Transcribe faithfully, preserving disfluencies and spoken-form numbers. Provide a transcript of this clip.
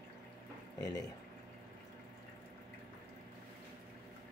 إليه.